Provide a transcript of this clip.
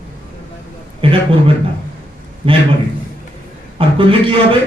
এটা করবেন না, মেহরবানি। আর করলে কি হবে?